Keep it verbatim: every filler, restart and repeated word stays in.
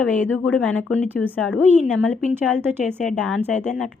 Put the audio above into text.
వేదు కూడా వెనకుండి చూశాడు. ఈ నెమలి పించాలతో చేసే డాన్స్ అయితే నాకు.